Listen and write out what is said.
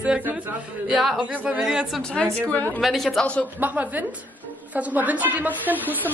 Sehr gut. Ja, auf jeden Fall, wir gehen jetzt zum Times Square. Und wenn ich jetzt auch so, mach mal Wind. Versuch mal Wind zu demonstrieren, puste.